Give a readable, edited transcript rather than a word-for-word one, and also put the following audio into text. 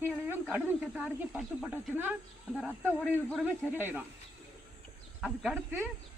இலையும் கடுகும் சேர்த்து அரைச்சி பத்து போட்டாச்சுன்னா அந்த ரத்த உறைவு பூராமே சரியாயிடும். அதுக்கு அடுத்து.